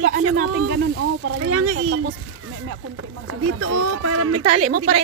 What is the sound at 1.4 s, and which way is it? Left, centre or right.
Speech, right.